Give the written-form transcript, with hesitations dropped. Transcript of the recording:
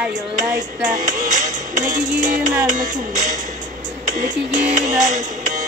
You like that? Look at you now, look at me. Look at you now, look at me.